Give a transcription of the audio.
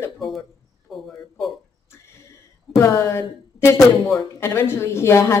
The poor, poor, poor. But this didn't work, and eventually he had